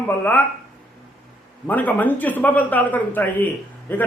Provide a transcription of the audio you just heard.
వల్ల మనకు మంచి శుభ ఫలితాలు కలుగుతాయి. ఇక.